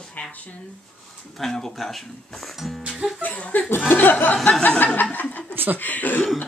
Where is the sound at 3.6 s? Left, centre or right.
Left.